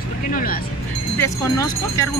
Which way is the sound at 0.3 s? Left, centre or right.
Left.